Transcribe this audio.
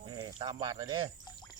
เอ้ ตามบาทเลยเด้